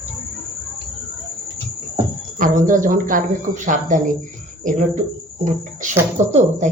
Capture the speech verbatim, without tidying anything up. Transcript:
আর বন্ধুরা, যখন কাটবে খুব সাবধানে, এগুলো একটু শক্ত তো, তাই।